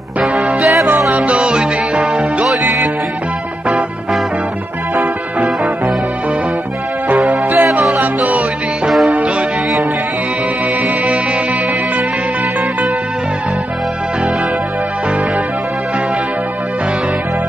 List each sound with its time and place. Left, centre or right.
0.5 s music: centre
1.1 s music: right
7.2 s music: right